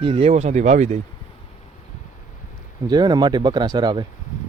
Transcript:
એ લેવો સુધી વાવી દઈ. જોયો ને માટી બકરા સરાવે.